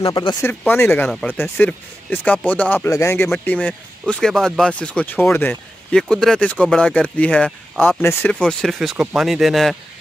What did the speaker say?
पड़ता, सिर्फ पानी लगाना पड़ता है। सिर्फ इसका पौधा आप लगाएंगे मिट्टी में, उसके बाद बस इसको छोड़ दें, ये कुदरत इसको बड़ा करती है। आपने सिर्फ़ और सिर्फ इसको पानी देना है।